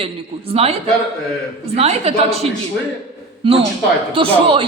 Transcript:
Знаєте? Тепер подивіться, куди ви Знаєте, так чи ні? прийшли, Ну, то почитайте, куди ви що?